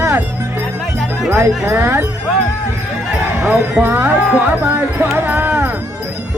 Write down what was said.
ไล่แขน เอาขวาขวามาขวามา